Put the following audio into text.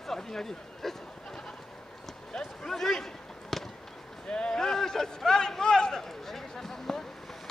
Один, один. Правый можно!